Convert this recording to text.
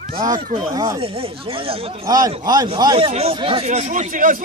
Tako je, ajmo. Ajmo, ajmo, ajmo. Razvuci, razvuci.